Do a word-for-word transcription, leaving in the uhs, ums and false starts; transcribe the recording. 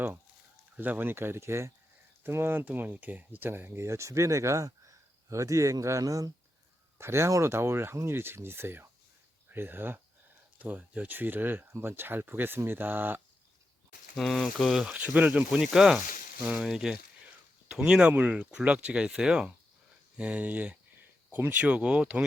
그러다 보니까 이렇게 뜨문뜨문 이렇게 있잖아요. 이게 주변에가 어디엔가는 다량으로 나올 확률이 지금 있어요. 그래서 또 이 주위를 한번 잘 보겠습니다. 음, 그 주변을 좀 보니까 어, 이게 동의나물 군락지가 있어요. 예, 이게 곰치오고 동이.